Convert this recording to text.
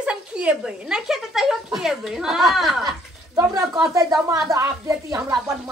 हम खिएबै, नहीं खेतै तैयो खिएबै। हाँ तब ने कहतै दमाद आ बेटी हमरा बड।